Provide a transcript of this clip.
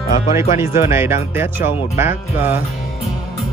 Con Equalizer này đang test cho một bác.